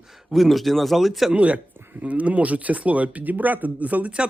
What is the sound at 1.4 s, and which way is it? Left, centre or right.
Speech, right.